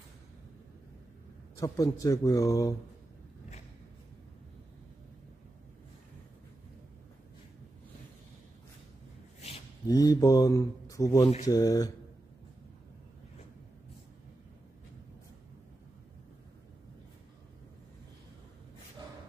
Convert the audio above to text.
첫 번째고요. 2번 두 번째.